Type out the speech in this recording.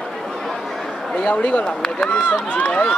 你有呢個能力嘅，你要信自己。